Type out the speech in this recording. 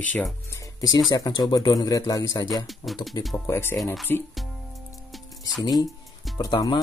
Di sini saya akan coba downgrade lagi saja untuk di Poco X NFC. Di sini pertama